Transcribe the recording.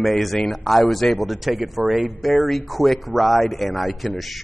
Amazing. I was able to take it for a very quick ride, and I can assure